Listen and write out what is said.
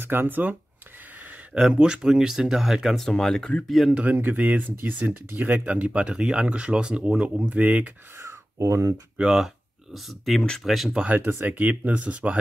Das Ganze. Ursprünglich sind da halt ganz normale Glühbirnen drin gewesen. Die sind direkt an die Batterie angeschlossen, ohne Umweg. Und ja, dementsprechend war halt das Ergebnis. Es war halt